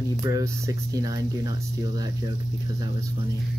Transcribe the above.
Bros 69, do not steal that joke because that was funny.